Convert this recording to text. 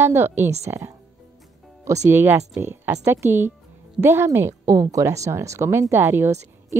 Instagram. O si llegaste hasta aquí, déjame un corazón en los comentarios y